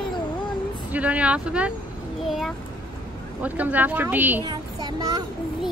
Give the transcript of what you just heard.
Did you learn your alphabet? Yeah. What comes after B? Z.